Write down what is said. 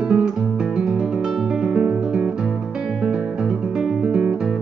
(no speech)